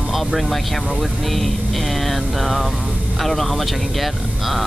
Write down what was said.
I'll bring my camera with me, and I don't know how much I can get.